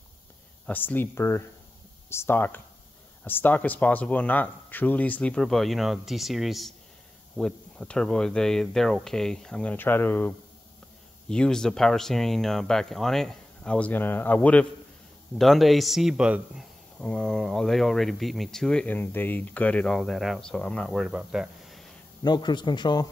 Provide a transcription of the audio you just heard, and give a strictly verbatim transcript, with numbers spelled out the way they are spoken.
A sleeper stock. A stock is possible, not truly sleeper, but you know, D series with a turbo, they, they're okay. I'm gonna try to use the power steering uh, back on it. I was gonna, I would have done the A C, but well, they already beat me to it and they gutted all that out, so I'm not worried about that. No cruise control.